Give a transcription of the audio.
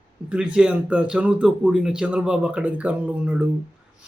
పిలిచే అంత చనువుతో కూడిన చంద్రబాబు అక్కడ అధికారంలో ఉన్నాడు.